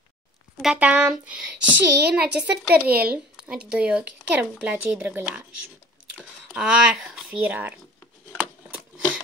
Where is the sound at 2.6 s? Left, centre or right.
Right.